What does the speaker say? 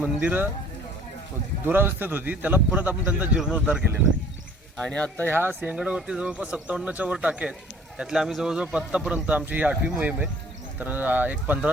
मंदिरं दुरावस्थेत होती, त्याला परत आपण त्यांचा जीर्णोद्धार केलेला आहे. आणि आता ह्या सिंहगडावरती जवळपास 57च्या वर टाके आहेत, त्यातले आम्ही जवळजवळ आत्तापर्यंत आमची ही आठवी मोहीम आहे. तर एक 15.